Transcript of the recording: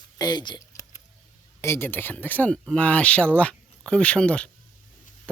এই যে দেখেন, দেখছেন, মাশাআল্লাহ খুবই সুন্দর।